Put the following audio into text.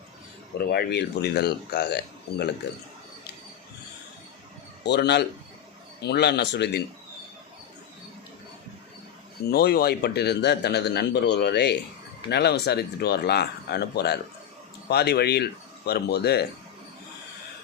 ஒரு வாழ்வியல் புரிதலுக்காக உங்களுக்கு. ஒரு நாள் முல்லா நசுருதீன் நோய்வாய்ப்பட்டிருந்த தனது நண்பர் ஒருவரை நலம் விசாரித்துட்டு வரலாம் போகிறார். பாதி வழியில் வரும்போது